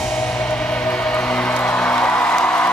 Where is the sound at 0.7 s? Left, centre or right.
Centre.